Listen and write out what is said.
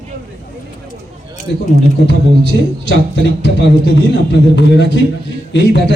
দেখুন অনেক কথা বলছে, 4 তারিখটা পার হতে দিন। আপনাদের বলে রাখি, এই ব্যাটা।